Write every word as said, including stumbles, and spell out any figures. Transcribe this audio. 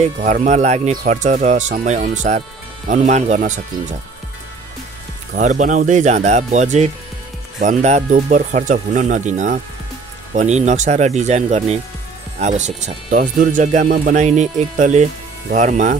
घरमा लाग्ने खर्च र समय अनुसार अनुमान गर्न सकिन्छ। घर बनाउँदै जाँदा बजेट भन्दा दोब्बर खर्च हुन नदिन पनि नक्सा र डिजाइन गर्ने आवश्यक छ। दस धुर जग्गामा बनाइने एक तले घरमा।